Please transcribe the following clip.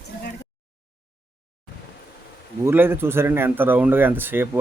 బూరెలు అయితే చూసారండి ఎంత రౌండ్గా ఎంత షేప్.